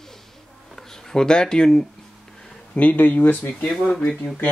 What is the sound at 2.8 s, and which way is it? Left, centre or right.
Speech, left.